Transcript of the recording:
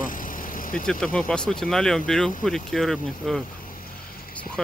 Ведь это мы, по сути, на левом берегу реки Рыбница. Сухая.